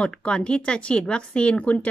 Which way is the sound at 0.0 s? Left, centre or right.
Left.